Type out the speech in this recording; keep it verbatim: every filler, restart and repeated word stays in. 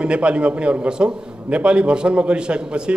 नेपालीमा पनि अरू गर्छौँ। नेपाली भर्सनमा गरिसकेपछि।